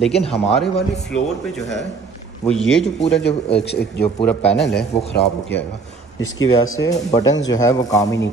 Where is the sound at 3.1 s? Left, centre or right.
Left.